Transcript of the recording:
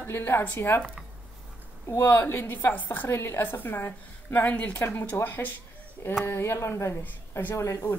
للاعب شهاب، والاندفاع الصخري للأسف ما عندي الكلب متوحش. يلا نبلش الجولة الأولى.